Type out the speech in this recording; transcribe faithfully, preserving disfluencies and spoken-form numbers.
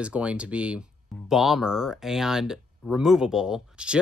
Is going to be bomber and removable.